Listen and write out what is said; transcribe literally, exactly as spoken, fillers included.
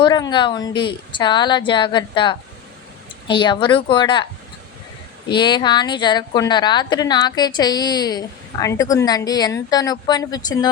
దూరంగా ఉండి చాలా జాగ్రత్త. ఎవరు కూడా ఏ హాని జరగకుండా. రాత్రి నాకే చెయ్యి అంటుకుందండి, ఎంత నొప్పి అనిపించిందో.